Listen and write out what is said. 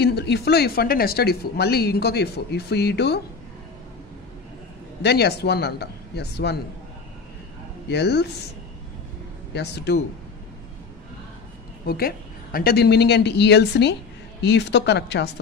ఇఫ్లో if అంటే nested if, మళ్ళీ ఇంకొక if, if E2 then S1 అంట, S1 else S2. Okay, అంటే దీని మీనింగ్ ఏంటి? ఈ ఎల్స్ని ఈ ఇఫ్తో కనెక్ట్ చేస్తాం.